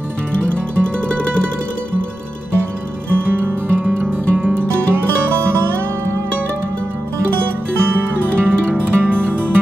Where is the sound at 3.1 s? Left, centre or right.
Right.